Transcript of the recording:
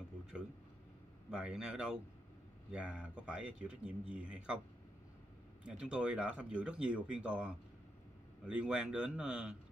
Bộ trưởng, bà hiện nay ở đâu và có phải chịu trách nhiệm gì hay không? Chúng tôi đã tham dự rất nhiều phiên tòa liên quan đến.